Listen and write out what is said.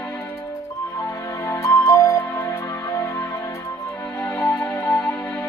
(no speech)